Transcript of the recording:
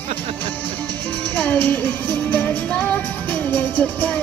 가위 웃지 마 그냥 좋다.